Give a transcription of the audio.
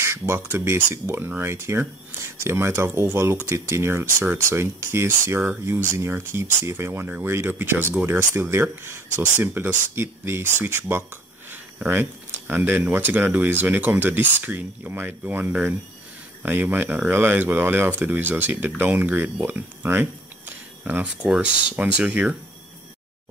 Back to basic button right here. So you might have overlooked it in your search. So in case you're using your KeepSafe and you're wondering where your pictures go, they're still there. So simply just hit the switch back, all right? And then what you're gonna do is when you come to this screen, you might be wondering and you might not realize, but all you have to do is just hit the downgrade button, right? And of course, once you're here,